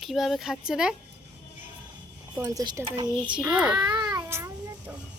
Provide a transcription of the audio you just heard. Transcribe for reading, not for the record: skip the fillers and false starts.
কিভাবে খাচ্ছে দেখ। 50 টাকা নিয়েছিল।